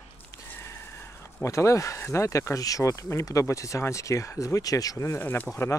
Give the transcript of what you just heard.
От, але, знаєте, кажуть, що от мені подобаються циганські звичаї, що вони на похоронах.